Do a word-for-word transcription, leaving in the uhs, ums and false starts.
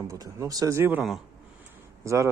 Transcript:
Бути. Ну, все зібрано. Зараз.